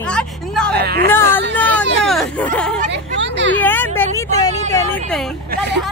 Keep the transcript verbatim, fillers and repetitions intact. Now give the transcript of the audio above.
No, no, no, no. Bien, venite, venite, venite.